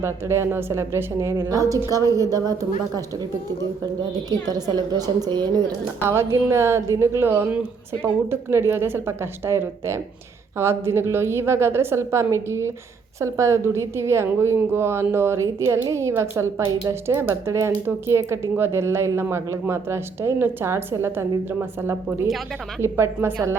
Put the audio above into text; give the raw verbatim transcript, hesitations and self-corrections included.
Birthday ಅನ್ನೋ celebration ಏನಿಲ್ಲ. ನಾವು ಚಿಕ್ಕವಾಗಿದ್ದವ ತುಂಬ ಕಷ್ಟಗಳು ಬಿದ್ದಿದ್ದೀವಿ ಕಣ್ರಿ, ಅದಕ್ಕೆ ಈ ಥರ ಸೆಲೆಬ್ರೇಷನ್ಸ್ ಏನೂ ಇರಲ್ಲ. ಆವಾಗಿನ ದಿನಗಳು ಸ್ವಲ್ಪ ಊಟಕ್ಕೆ ನಡೆಯೋದೇ ಸ್ವಲ್ಪ ಕಷ್ಟ ಇರುತ್ತೆ ಅವಾಗ ದಿನಗಳು. ಇವಾಗಾದರೆ ಸ್ವಲ್ಪ ಮಿಡ್ಲ್ ಸ್ವಲ್ಪ ದುಡಿತೀವಿ ಹಂಗು ಹಿಂಗು ಅನ್ನೋ ರೀತಿಯಲ್ಲಿ ಇವಾಗ ಸ್ವಲ್ಪ ಇದಷ್ಟೇ. ಬರ್ತ್ಡೇ ಅಂತೂ ಕೇಕ್ ಕಟ್ಟಿಂಗು ಅದೆಲ್ಲ ಇಲ್ಲ, ಮಗ್ಳಿಗೆ ಮಾತ್ರ ಅಷ್ಟೇ. ಇನ್ನು ಚಾಟ್ಸ್ ಎಲ್ಲ ತಂದಿದ್ರು, ಮಸಾಲ ಪುರಿ, ಲಿಪ್ಪಟ್ಟು ಮಸಾಲ.